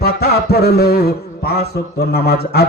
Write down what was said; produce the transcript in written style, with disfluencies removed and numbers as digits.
পাতা পড়লো, পাঁচ ওয়াক্ত নামাজ।